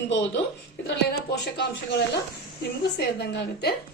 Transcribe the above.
ತಿನ್ಬೋದು. ಇದರಲ್ಲಿರೋ ಪೋಷಕಾಂಶಗಳೆಲ್ಲ ನಿಮಗೂ ಸೇರಿದಂಗಾಗುತ್ತೆ.